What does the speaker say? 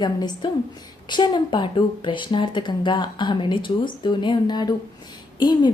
గమనిస్తూ క్షణం పాటు ప్రశ్నార్థకంగా ఆమెని చూస్తూనే ఉన్నాడు. ఈమె.